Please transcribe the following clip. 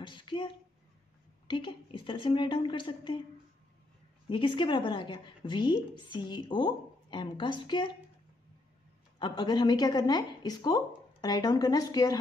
Square. ठीक है, इस तरह से हम राइट डाउन कर सकते हैं। ये किसके बराबर आ गया, VCOM का स्क्वायर। अब अगर हमें क्या करना है, इसको राइट डाउन करना है स्क्वायर।